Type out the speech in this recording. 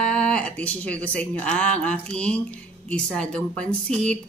At i-share ko sa inyo ang aking gisadong pansit.